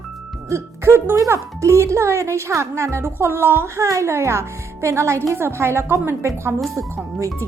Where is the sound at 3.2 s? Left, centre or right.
Right.